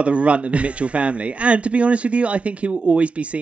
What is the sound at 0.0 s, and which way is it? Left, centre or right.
A man's voice, right.